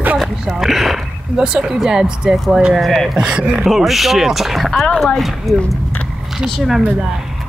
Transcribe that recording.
Fuck yourself. Go suck your dad's dick while you're at it. Oh shit. I don't like you. Just remember that.